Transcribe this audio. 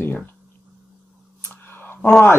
End. All right.